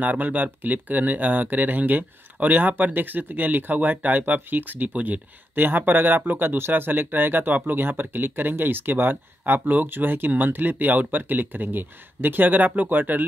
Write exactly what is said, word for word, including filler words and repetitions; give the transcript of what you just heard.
Normal बार click करने आ, करे रहेंगे। और यहाँ पर देख सकते हैं लिखा हुआ है type of fix deposit. तो यहाँ पर अगर आप लोग का दूसरा सेलेक्ट रहेगा तो आप लोग यहाँ पर क्लिक करेंगे। इसके बाद आप लोग जो है कि मंथली पे आउट पर क्लिक करेंगे। देखिए अगर आप लोग क्वार्टरली।